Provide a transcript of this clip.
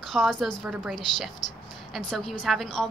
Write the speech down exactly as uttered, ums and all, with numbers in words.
Cause those vertebrae to shift. And so he was having all